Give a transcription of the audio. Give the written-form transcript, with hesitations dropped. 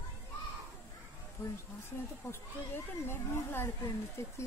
పోయిన సంవత్సరం అయితే ఫస్ట్ రోజు అయితే నిహనిహలాడిపోయింది చర్చి.